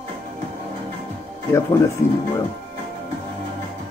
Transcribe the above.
Et après on affine, voilà.